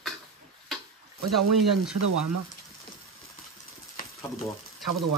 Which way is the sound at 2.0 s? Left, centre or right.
Right.